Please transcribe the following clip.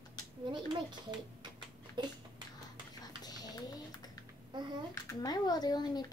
I'm gonna eat my cake. You have cake? Uh-huh. In my world, they only made